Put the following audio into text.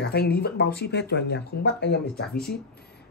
Cả thanh lý vẫn bao ship hết cho anh em, không bắt anh em phải trả phí ship.